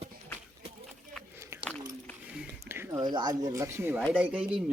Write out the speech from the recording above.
હવે આજે લક્ષ્મી વાયડાઈ કરી.